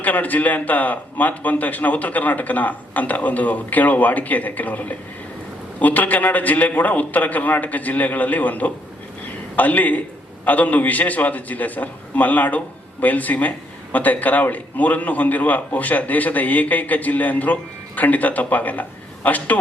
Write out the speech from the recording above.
ಕನ್ನಡ ಜಿಲ್ಲೆ ಅಂತ ಮಾತು ಬಂದ ತಕ್ಷಣ ಉತ್ತರ ಕರ್ನಾಟಕನ ಅಂತ ಒಂದು ಕೇಳೋ ವಾಡಿಕೆ ಇದೆ ಕೆಲವರಲ್ಲಿ. ಉತ್ತರ ಕನ್ನಡ ಜಿಲ್ಲೆ ಕೂಡ ಉತ್ತರ ಕರ್ನಾಟಕ ಜಿಲ್ಲೆಗಳಲ್ಲಿ ಒಂದು. ಅಲ್ಲಿ ಅದೊಂದು ವಿಶೇಷವಾದ ಜಿಲ್ಲೆ ಸರ್. ಮಲೆನಾಡು, ಬಯಲುಸೀಮೆ ಮತ್ತು ಕರಾವಳಿ ಮೂರನ್ನು ಹೊಂದಿರುವ ಬಹುಶಃ ದೇಶದ ಏಕೈಕ ಜಿಲ್ಲೆ ಅಂದರೂ ಖಂಡಿತ ತಪ್ಪಾಗಲ್ಲ. ಅಷ್ಟು.